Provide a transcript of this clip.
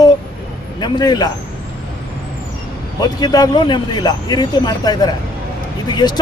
ನೆಮ್ಮದಿ ಇಲ್ಲ, ಬದುಕಿದ್ದಾಗಲೂ ನೆಮ್ಮದಿ ಇಲ್ಲ. ಈ ರೀತಿ ಮಾಡ್ತಾ ಇದ್ದಾರೆ. ಇದು ಎಷ್ಟು.